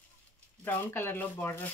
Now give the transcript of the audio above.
Brown కలర్లో border.